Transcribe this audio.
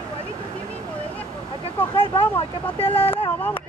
Hay que coger, vamos, hay que patearla de lejos, vamos.